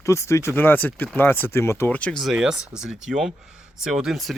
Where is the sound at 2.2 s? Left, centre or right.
Centre.